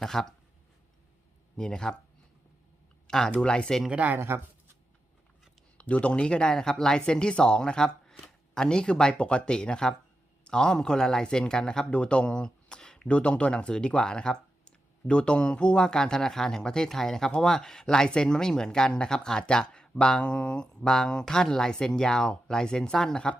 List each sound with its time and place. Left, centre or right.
0.0 s speech: centre
1.5 s speech: centre
3.1 s speech: centre
3.9 s speech: right
5.7 s speech: left